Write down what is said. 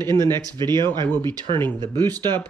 In the next video, I will be turning the boost up.